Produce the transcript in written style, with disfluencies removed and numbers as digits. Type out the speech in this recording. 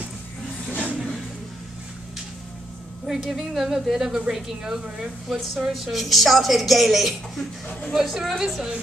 We're giving them a bit of a raking over. What sort of show? He shouted gaily. What sort of a show?